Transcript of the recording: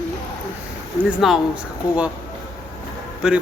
Не знав, з какого.